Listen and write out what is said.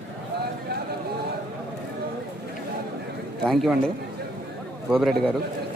Thank you అండి గోపిరెడ్డి గారు.